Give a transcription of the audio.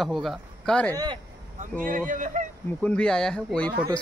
होगा का रे। तो मुकुंद भी आया है, वही फोटो।